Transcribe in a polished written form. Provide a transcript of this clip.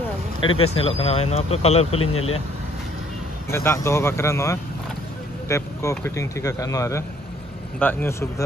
ᱟᱹᱰᱤ ᱵᱮᱥ ᱧᱮᱞᱚᱜ ᱠᱟᱱᱟ ᱵᱷᱟᱭ, ᱱᱚᱣᱟ ᱯᱩᱨᱟᱹ ᱠᱟᱞᱟᱨᱯᱷᱩᱞ ᱤᱧ ᱧᱮᱞᱮᱜᱼᱟ᱾ ᱚᱸᱰᱮ ᱫᱟᱜ ᱫᱚᱦᱚ ᱵᱟᱠᱷᱨᱟ ᱱᱚᱣᱟ ᱴᱮᱯ ᱠᱚ ᱯᱷᱤᱴᱤᱝ ᱴᱷᱤᱠ ᱟᱠᱟᱫ ᱱᱚᱣᱟ ᱨᱮ, ᱫᱟᱜ ᱧᱩ ᱥᱩᱵᱤᱫᱷᱟ᱾